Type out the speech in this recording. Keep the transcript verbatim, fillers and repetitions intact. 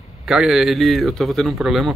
Cara, ele, eu tava tendo um problema.